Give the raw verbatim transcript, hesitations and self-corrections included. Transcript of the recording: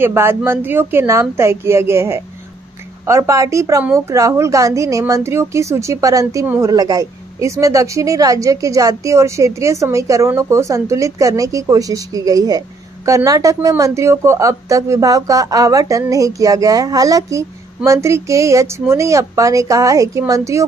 के बाद मंत्रियों के नाम तय किए गए हैं और पार्टी प्रमुख राहुल गांधी ने मंत्रियों की सूची पर अंतिम मुहर लगाई। इसमें दक्षिणी राज्य के जातीय और क्षेत्रीय समीकरणों को संतुलित करने की कोशिश की गई है। कर्नाटक में मंत्रियों को अब तक विभाग का आवंटन नहीं किया गया है। हालांकि मंत्री के एच मुनियप्पा ने कहा है कि मंत्रियों।